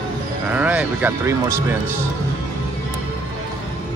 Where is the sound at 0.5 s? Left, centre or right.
Centre.